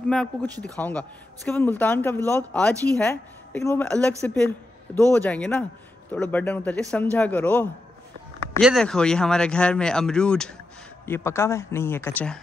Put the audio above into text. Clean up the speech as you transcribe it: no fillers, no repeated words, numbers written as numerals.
मैं आपको कुछ दिखाऊंगा। उसके बाद मुल्तान का व्लॉग आज ही है, लेकिन वो मैं अलग से फिर दो हो जाएंगे ना, थोड़ा बर्डन होता है, समझा करो। ये देखो, ये हमारे घर में अमरूद, ये पका हुआ है? नहीं, ये कच्चा है।